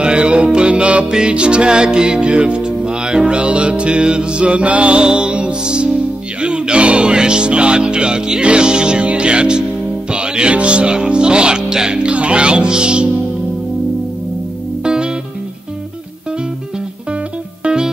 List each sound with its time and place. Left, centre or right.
0.0 s music: right
10.1 s speech: right
14.8 s music: right